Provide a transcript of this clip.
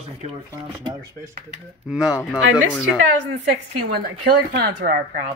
Killer Klowns from Outer Space that did that? No, I missed 2016 when the Killer Clowns were our problem.